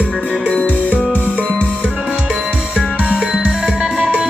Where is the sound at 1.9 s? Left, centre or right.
Right.